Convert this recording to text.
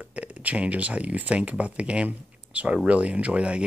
It changes how you think about the game. So I really enjoy that game.